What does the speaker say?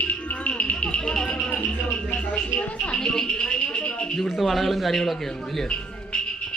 ഇത് ഇവിടുത്തെ വളകളും കാര്യങ്ങളൊക്കെയാണ് ഇല്ലേ?